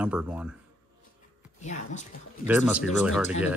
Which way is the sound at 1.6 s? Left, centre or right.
Centre.